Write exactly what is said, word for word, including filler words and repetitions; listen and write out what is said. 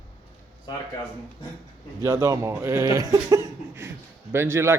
Sarkazm. Wiadomo. Y, będzie.